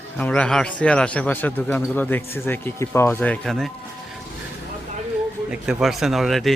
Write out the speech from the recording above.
আমরা হাঁটছি আর আশেপাশের দোকানগুলো দেখছি যে কি কি পাওয়া যায় এখানে। দেখতে পারছেন অলরেডি।